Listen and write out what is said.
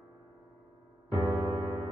(no speech)